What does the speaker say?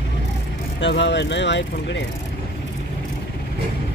ته ڀاء نيو آئي فون گهڻي؟